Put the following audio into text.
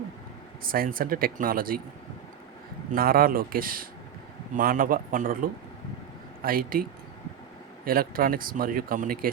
Science and technology. Nara Lokesh, మానవ వనరులు, IT, electronics మరియు కమ్యూనికేషన్.